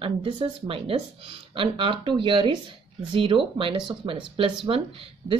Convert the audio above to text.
And this is minus, and R2 here is 0 minus of minus plus 1. This